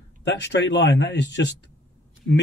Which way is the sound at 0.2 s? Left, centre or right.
Left.